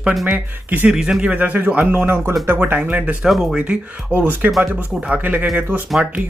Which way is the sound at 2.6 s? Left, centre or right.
Right.